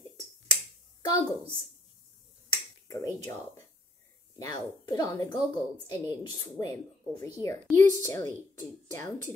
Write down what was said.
Goggles. Great job. Now put on the goggles and then swim over here. Use Shelly to down to